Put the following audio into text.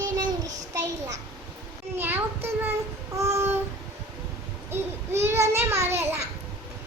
ನಂಗೆ ಇಷ್ಟ ಇಲ್ಲ. ನಾನು ಯಾವತ್ತೂ ನಾನು ವೀಡಿಯೋನೇ ಮಾಡಲ್ಲ.